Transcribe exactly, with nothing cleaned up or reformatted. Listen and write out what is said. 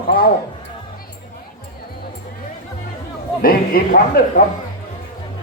คราว นิ่งอีกครั้งหนึ่งครับ